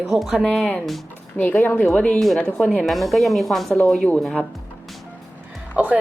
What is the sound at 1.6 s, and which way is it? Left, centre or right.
Speech, left.